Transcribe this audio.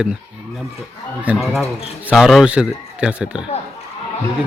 ನೆನಪು ಸಾವಿರಾರು ವರ್ಷ. ಸಾವಿರಾರು ವರ್ಷದ ಇತಿಹಾಸ ಐತ್ರಿ.